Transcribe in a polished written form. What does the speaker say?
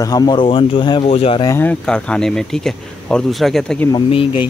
हम और रोहन जो हैं वो जा रहे हैं कारखाने में, ठीक है। और दूसरा क्या था कि मम्मी गई।